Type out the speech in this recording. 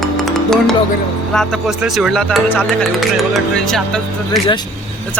दोन ब्लॉगर. आता पोचलो शिवडला, आता आम्ही चालले खाली उतरून. बघा, ट्रेनशी आता उतरले जस्ट. तर.